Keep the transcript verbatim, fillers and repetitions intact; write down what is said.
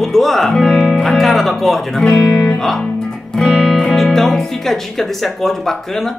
Mudou a, a cara do acorde, né? Ó. Então fica a dica desse acorde bacana.